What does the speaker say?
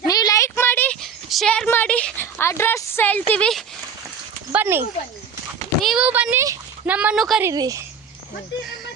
ನೀವು ಲೈಕ್ ಮಾಡಿ, ಶೇರ್ ಮಾಡಿ. ಅಡ್ರೆಸ್ ಹೇಳ್ತೀವಿ, ಬನ್ನಿ. ನೀವು ಬನ್ನಿ, ನಮ್ಮನ್ನು ಕರೀರಿ.